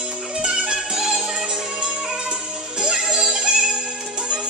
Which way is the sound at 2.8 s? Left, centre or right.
Right.